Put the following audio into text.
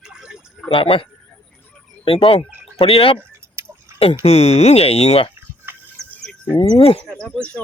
ลากมา ปิงปองพอดีนะครับ อือหือใหญ่ยิงว่ะ อู้ ค่ะท่านผู้ชม